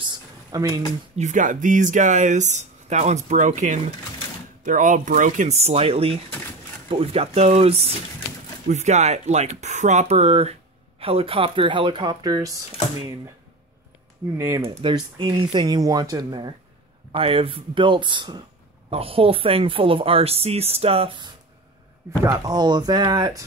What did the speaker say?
I mean, you've got these guys. That one's broken. They're all broken slightly, but we've got those. We've got like proper helicopters. I mean, you name it. There's anything you want in there. I have built a whole thing full of RC stuff. You've got all of that.